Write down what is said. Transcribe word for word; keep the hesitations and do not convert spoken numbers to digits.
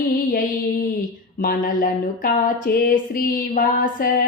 అయి మనలను కాచే శ్రీవాస.